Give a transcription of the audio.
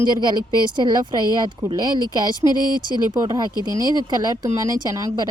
Ginger garlic paste ಎಲ್ಲ fry ಆದ ಕೂಡಲೇ ಇಲ್ಲಿ ಕಾಶ್ಮೀರಿ ಚಿಲ್ಲಿ ಪೌಡ್ರ್ ಹಾಕಿದ್ದೀನಿ. ಇದು ಕಲರ್ ತುಂಬಾ ಚೆನ್ನಾಗಿ ಬರುತ್ತೆ.